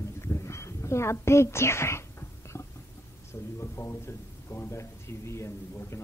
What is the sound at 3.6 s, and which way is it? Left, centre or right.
A woman's voice, left.